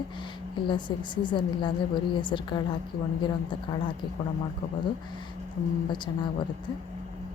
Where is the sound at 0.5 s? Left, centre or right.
Centre.